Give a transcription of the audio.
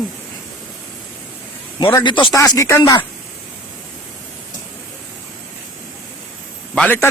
Murag dito sa taas gikan ba? Balik ta.